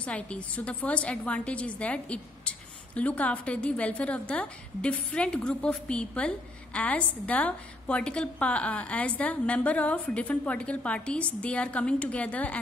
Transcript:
Society. So the first advantage is that it look after the welfare of the different group of people, as the member of different political parties, they are coming together.